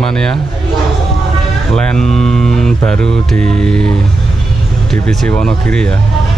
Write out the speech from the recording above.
Mania, line baru di Divisi Wonogiri ya.